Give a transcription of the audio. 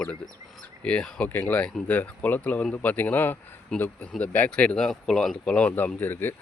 ஓகேங்களா? இந்த குளத்தில் வந்து பார்த்திங்கன்னா இந்த பேக் சைடு தான் குளம், அந்த குளம் வந்து அமைஞ்சிருக்கு.